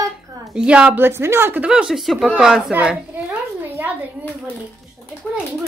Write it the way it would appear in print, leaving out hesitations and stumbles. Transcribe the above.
Яблочный. Миланка, давай уже все показывай. Да, это пирожное я даю его Лике. Что прикольно.